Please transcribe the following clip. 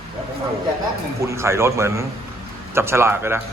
เดี๋ยวผมเอาแจกแป๊บหนึ่ง คุณไขรถเหมือนจับฉลากเลยนะ